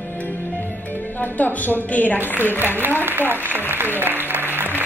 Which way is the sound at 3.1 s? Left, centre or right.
Right.